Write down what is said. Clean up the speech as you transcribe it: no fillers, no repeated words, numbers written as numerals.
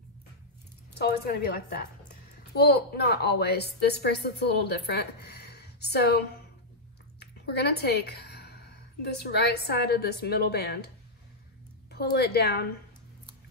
It's always gonna be like that. Well, not always. This bracelet's a little different. So we're gonna take this right side of this middle band, pull it down.